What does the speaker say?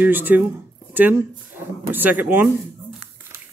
Series 2 tin, my second one.